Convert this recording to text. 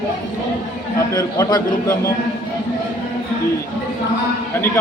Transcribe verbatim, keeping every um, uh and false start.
నా పేరు కోటా గురుబ్రహ్మం. ఈ కన్యకా.